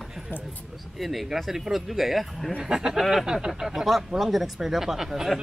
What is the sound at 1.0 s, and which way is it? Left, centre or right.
Speech, centre.